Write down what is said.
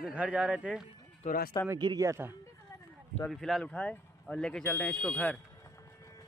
घर जा रहे थे तो रास्ता में गिर गया था, तो अभी फ़िलहाल उठाए और लेके चल रहे हैं इसको घर।